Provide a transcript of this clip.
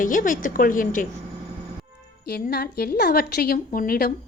வைத்துக் கொள்கின்றேன். என்னால் எல்லாவற்றையும் உன்னிடம்.